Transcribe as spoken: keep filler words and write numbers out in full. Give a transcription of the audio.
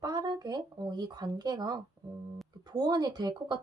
빠르게 어, 이 관계가 어, 보완이 될 것 같.